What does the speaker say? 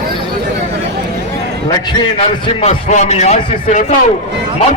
లక్ష్మీ నరసింహస్వామి ఆశీస్సులతో.